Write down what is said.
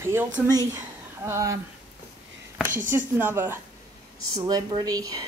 Appeal to me. She's just another celebrity.